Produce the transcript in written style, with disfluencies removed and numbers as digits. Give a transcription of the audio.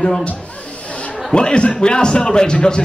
What is it? We are celebrating because